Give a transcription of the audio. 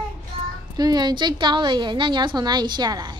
对呀，你最高了耶！那你要从哪里下来？